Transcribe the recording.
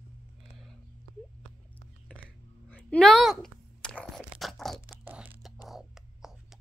No.